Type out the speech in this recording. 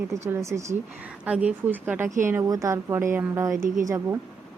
খেতে চলে এসেছি। আগে ফুচকাটা খেয়ে নেবো, তারপরে আমরা ওইদিকে যাব।